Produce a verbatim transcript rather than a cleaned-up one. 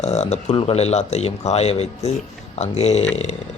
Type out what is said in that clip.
அந்த புல்கள் எல்லாத்தையும் காய வைத்து அங்கே.